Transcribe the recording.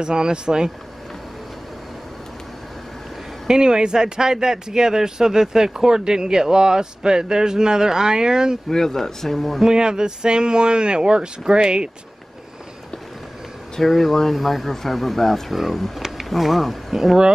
Honestly. Anyways, I tied that together so that the cord didn't get lost, but there's another iron. We have that same one. We have the same one and it works great. Terryline microfiber bathrobe. Oh, wow.